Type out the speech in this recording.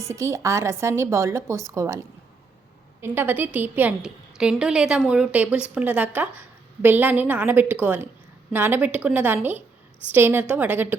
ఆ రసాన్ని బౌల్లో పోసుకోవాలి. రెండవది తీపి అంటి. 2 లేదా 3 టేబుల్ స్పూన్ల దాకా బెల్లాన్ని నానబెట్టుకోవాలి. నానబెట్టుకున్న దాన్ని స్ట్రెయినర్తో వడగట్టు.